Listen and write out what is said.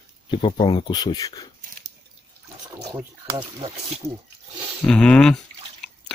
Ты попал на кусочек. Маска уходит как раз туда, к стеклу. Угу.